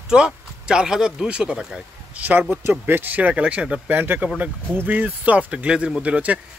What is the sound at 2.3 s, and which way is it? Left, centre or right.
Speech, right.